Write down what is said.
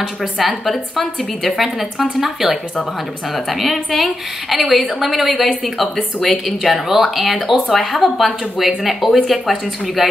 100%, but it's fun to be different and it's fun to not feel like yourself 100% of the time, you know what I'm saying? Anyways, let me know what you guys think of this wig in general. And also, I have a bunch of wigs and I always get questions from you guys.